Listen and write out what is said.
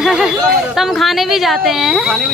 तो हम खाने भी जाते हैं।